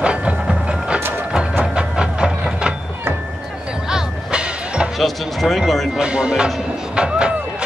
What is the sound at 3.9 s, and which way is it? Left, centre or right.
Music, centre.